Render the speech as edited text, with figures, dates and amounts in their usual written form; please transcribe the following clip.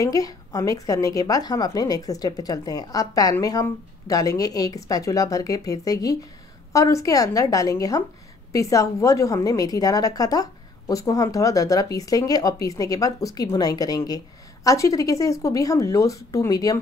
लेंगे और मिक्स करने के बाद हम अपने नेक्स्ट स्टेप पे चलते हैं। अब पैन में हम डालेंगे एक स्पैचुला भर के फिर से घी और उसके अंदर डालेंगे हम पिसा हुआ जो हमने मेथी दाना रखा था उसको हम थोड़ा दरदरा पीस लेंगे और पीसने के बाद उसकी भुनाई करेंगे अच्छी तरीके से। इसको भी हम लो टू मीडियम।